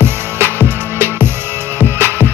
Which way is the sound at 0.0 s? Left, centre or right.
Right.